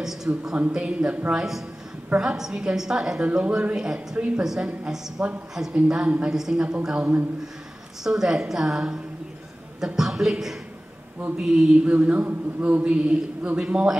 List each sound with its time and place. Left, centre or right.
0.0 s a sound: centre
0.7 s a woman's voice: centre
1.3 s a woman's voice: centre
3.3 s a man's voice: centre
3.7 s a woman's voice: centre
6.3 s a woman's voice: centre
12.0 s a man's voice: right